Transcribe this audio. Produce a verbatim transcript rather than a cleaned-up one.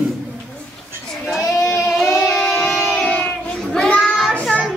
Мына.